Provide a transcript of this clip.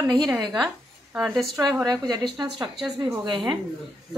नहीं रहेगा, डिस्ट्रॉय हो रहा है, कुछ एडिशनल स्ट्रक्चर्स भी हो गए हैं।